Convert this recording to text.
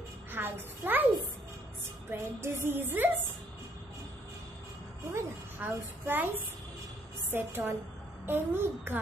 Houseflies spread diseases? When houseflies sit on any